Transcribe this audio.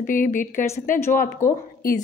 भी बीट कर सकते हैं, जो आपको ईजी।